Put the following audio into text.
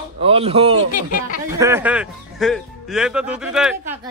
ओ लो ये तो दूसरी थे।